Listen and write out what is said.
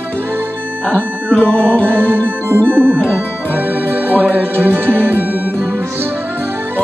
Along who have where dreams.